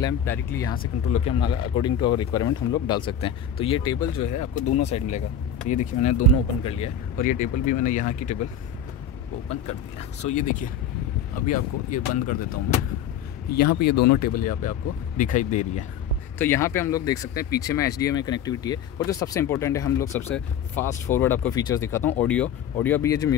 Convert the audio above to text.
Lamp directly यहाँ से control होकर हम according to our requirement हम लोग डाल सकते हैं। तो ये टेबल जो है आपको दोनों साइड मिलेगा। तो ये देखिए मैंने दोनों ओपन कर लिया है और ये टेबल भी मैंने यहाँ की टेबल ओपन कर दिया। सो ये देखिए अभी आपको ये बंद कर देता हूँ मैं। यहाँ पे ये दोनों टेबल यहाँ पे आपको दिखाई दे रही है। तो यहाँ पे हम लोग देख सकते हैं पीछे में HDMI connectivity है। और जो सबसे इंपॉर्टेंट है, हम लोग सबसे फास्ट फॉरवर्ड आपको फीचर्स दिखाता हूँ। ऑडियो अभी ये जो